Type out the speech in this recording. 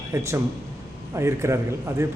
HM இருக்கிறார்கள். அதே.